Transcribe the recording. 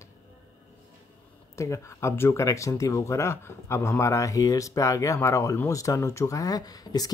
ठीक है, अब जो करेक्शन थी वो करा, अब हमारा हेयर्स पे आ गया, हमारा ऑलमोस्ट डन हो चुका है। इसके।